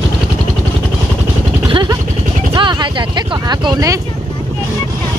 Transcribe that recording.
Sao hai chả chết có á cô nè.